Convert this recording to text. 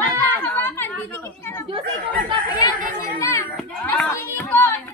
Hawakan, didikit ka lang. Juicy, ikaw magkapit. Ayan, ganyan lang. Tapos iikot.